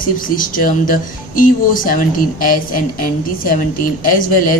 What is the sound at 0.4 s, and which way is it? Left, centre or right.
Speech, left.